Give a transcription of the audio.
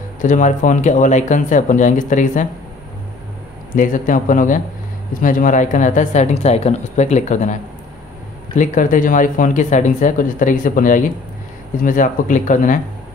तो जो हमारे फ़ोन के ओवल आइकन से ओपन जाएंगे इस तरीके से, देख सकते हैं ओपन हो गया। इसमें जो हमारा आइकन आता है सेटिंग्स आइकन, उस पर क्लिक कर देना है। क्लिक करते ही जो हमारी फ़ोन की सेटिंग्स है कुछ इस तरीके से ओपन हो जाएगी। इसमें से आपको क्लिक कर देना है।